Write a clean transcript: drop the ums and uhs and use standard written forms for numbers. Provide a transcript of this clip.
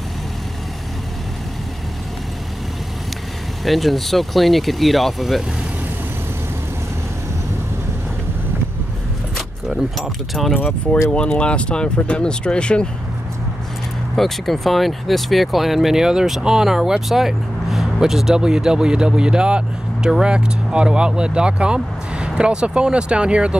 Engine's so clean you could eat off of it. Go ahead and pop the tonneau up for you one last time for demonstration. Folks, you can find this vehicle and many others on our website, which is www.directautooutlet.com. You can also phone us down here at the